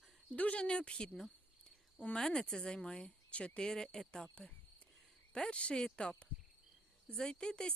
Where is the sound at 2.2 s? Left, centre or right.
Centre.